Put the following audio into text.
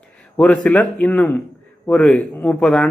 ஒரு சிலர் இன்னும் ஒரு 30.